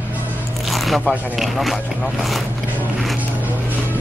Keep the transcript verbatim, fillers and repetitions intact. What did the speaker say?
No falla, Aníbal, no falla, no falla.